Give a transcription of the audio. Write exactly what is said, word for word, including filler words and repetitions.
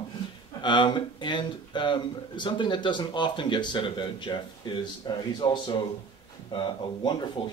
Um, and um, something that doesn't often get said about Jeff is uh, he's also uh, a wonderful